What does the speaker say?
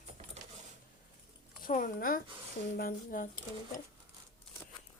Sonra şunu ben düzelteyim de.